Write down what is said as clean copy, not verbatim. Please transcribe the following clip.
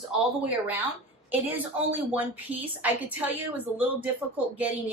All the way around. It is only one piece. I could tell you it was a little difficult getting